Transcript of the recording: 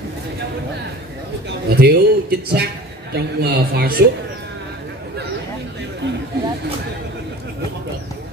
Và thiếu chính xác trong pha sút.